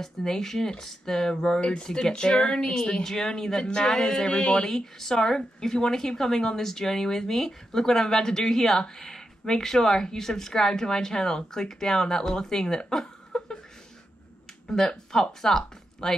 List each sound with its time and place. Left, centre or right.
0.0 s speech: centre
14.7 s speech: left
15.1 s speech: centre